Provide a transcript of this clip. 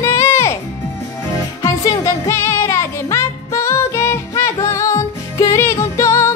한순간 쾌락을 맛보게 하곤 그리고 또.